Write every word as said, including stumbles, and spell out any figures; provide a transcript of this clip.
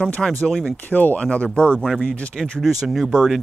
Sometimes they'll even kill another bird whenever you just introduce a new bird into